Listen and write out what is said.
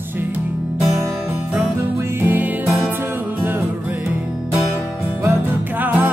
From the wind to the rain, well, the